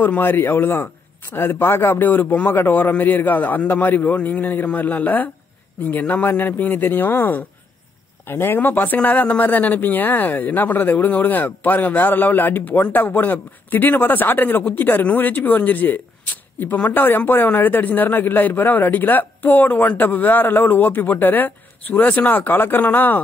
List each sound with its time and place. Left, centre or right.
0.0 s speech: left